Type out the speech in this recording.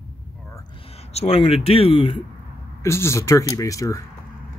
So what I'm going to do, this is just a turkey baster.